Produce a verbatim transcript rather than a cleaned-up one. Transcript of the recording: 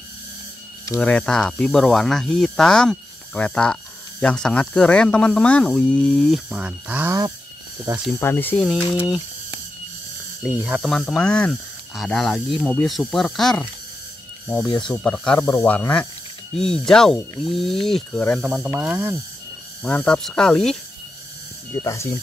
Kereta api berwarna hitam. Kereta yang sangat keren teman-teman. Wih, mantap. Kita simpan di sini. Lihat teman-teman, ada lagi mobil supercar. Mobil supercar berwarna hijau. Wih, keren teman-teman. Mantap sekali. Kita simpan.